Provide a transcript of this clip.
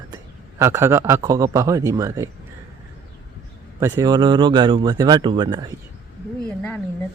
આખો કપા હોય ને એમાંથી પછી ઓલો રોગારુમાંથી વાટું બનાવી. નાની.